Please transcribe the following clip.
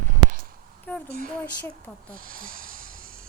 Gördüm, bu eşek patlattı.